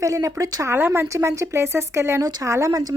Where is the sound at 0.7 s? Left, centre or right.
Right.